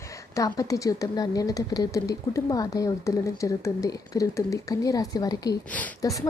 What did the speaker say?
దాంపత్య జీవితంలో అన్యోన్యత పెరుగుతుంది. కుటుంబ ఆదాయ వృద్ధులను పెరుగుతుంది. కన్యరాశి వారికి దశమ